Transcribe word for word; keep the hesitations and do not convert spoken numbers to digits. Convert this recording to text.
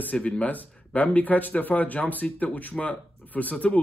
Sevilmez. Ben birkaç defa jump seat'te uçma fırsatı buldum.